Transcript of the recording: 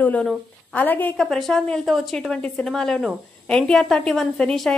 2లోను, అలాగే ఇక ప్రశాంత్ నీల్తో వచ్చేటువంటి సినిమాలోను ఎన్టీఆర్ 31 ఫినిష్.